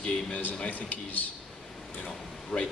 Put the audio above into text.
Game is, and I think he's, right.